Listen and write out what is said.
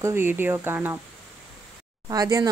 Video കാണാം. ആദ്യം.